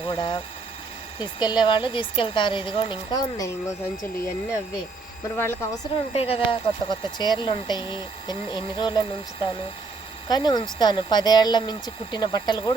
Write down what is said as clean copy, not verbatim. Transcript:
కూడా తీసుకెళ్ళే వాళ్ళు తీసుకెళ్తారు. ఇదిగోండి ఇంకా ఉన్నాయి ఇంకో సంచులు, ఇవన్నీ అవే. మరి వాళ్ళకి అవసరం ఉంటాయి కదా, కొత్త కొత్త చీరలు ఉంటాయి. ఎన్ని రోజులని ఉంచుతాను, కానీ ఉంచుతాను. 10 ఏళ్ల మించి కుట్టిన బట్టలు కూడా.